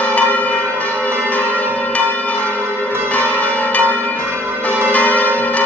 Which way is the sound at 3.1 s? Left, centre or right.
Left.